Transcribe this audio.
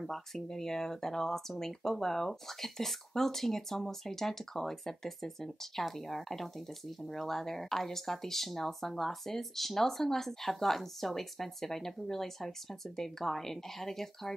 Unboxing video that I'll also link below. Look at this quilting, it's almost identical, except this isn't caviar. I don't think this is even real leather. I just got these Chanel sunglasses. Chanel sunglasses have gotten so expensive. I never realized how expensive they've gotten. I had a gift card.